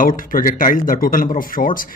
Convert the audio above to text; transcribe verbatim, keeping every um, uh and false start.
Projectiles, the total number of shots.